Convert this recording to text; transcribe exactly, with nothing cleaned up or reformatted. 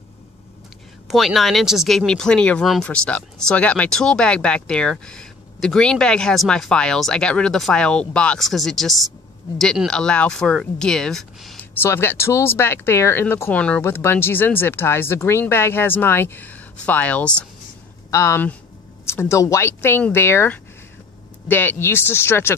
point nine inches gave me plenty of room for stuff. So I got my tool bag back there. The green bag has my files. I got rid of the file box 'cause it just didn't allow for give. So I've got tools back there in the corner with bungees and zip ties. The green bag has my files. Um, the white thing there that used to stretch